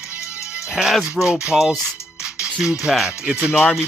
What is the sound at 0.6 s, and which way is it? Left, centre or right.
Music, centre.